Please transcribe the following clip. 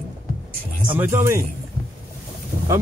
Am I dummy?